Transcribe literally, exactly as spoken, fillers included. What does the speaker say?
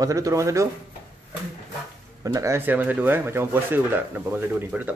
Mas Adu turun Mas Adu. Penat kan sial Mas Adu eh. Macam orang puasa pula nampak Mas Adu ni. Padahal tak.